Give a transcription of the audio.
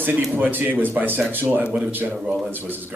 Sidney Poitier was bisexual, and what if Gena Rowlands was his girlfriend?